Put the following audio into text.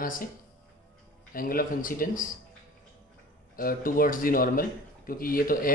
से angle of incidence towards the normal, क्योंकि ये तो।